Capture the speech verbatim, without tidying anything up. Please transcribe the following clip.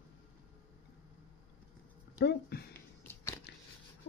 Oh.